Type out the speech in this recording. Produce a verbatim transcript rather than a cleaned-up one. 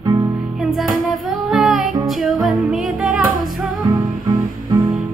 And I never liked you, admit that I was wrong.